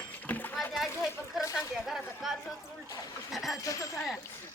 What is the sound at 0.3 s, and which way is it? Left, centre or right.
Splash, left.